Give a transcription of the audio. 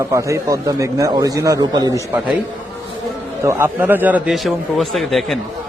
পাঠাই, পদ্মা মেঘনা অরিজিনাল রূপালী ইলিশ পাঠাই। তো আপনারা যারা দেশ এবং প্রবাস থেকে দেখেন,